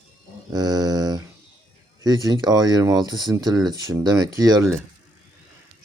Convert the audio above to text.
Viking A26 Simtel iletişim. Demek ki yerli.